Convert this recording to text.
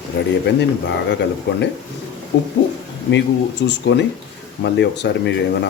Ready అయిపోయింది. దీన్ని బాగా కలుపుకోండి. ఉప్పు మీకు చూసుకొని మళ్ళీ ఒకసారి మీరు ఏమైనా.